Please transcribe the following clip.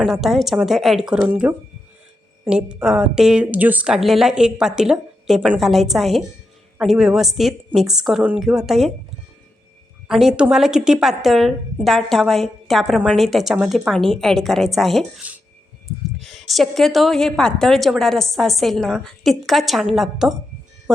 आता याच्यामध्ये ॲड करून घेऊ आणि ते ज्यूस काढलेला एक पातेलं ते पण घालायचं आहे आणि व्यवस्थित मिक्स करून घेऊ आता हे. आणि तुम्हाला किती पातळ दाट हवा आहे त्याप्रमाणे त्याच्यामध्ये पाणी ॲड करायचं आहे. शक्यतो हे पातळ जेवढा रस्सा असेल ना तितका छान लागतो.